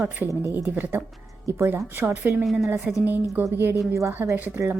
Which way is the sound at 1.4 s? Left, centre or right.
Right.